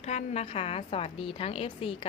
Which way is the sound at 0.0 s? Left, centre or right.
Left.